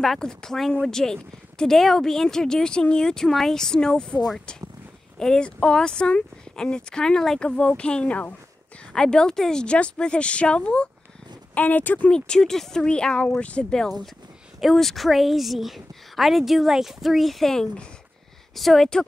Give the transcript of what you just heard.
Back with Playing with Jake. Today I'll be introducing you to my snow fort. It is awesome and it's kind of like a volcano. I built this just with a shovel and it took me 2 to 3 hours to build. It was crazy. I had to do like 3 things. So it took